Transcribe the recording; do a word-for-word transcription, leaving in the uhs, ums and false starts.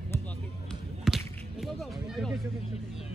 Go, go, go.